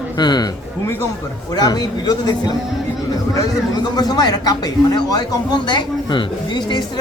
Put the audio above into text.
ভূমিকম্পের ওটা আমি ভিডিওতে দেখছিলাম, ওটা হচ্ছে ভূমিকম্পের সময় এটা কাঁপে, মানে ওই কম্পন দেয় জিনিসটা।